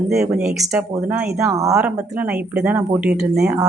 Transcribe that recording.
கொஞ்சம் எக்ஸ்ட்ரா போகுதுன்னா, இதான் ஆரம்பத்தில் நான் இப்படி தான் நான் போட்டுக்கிட்டு இருந்தேன்.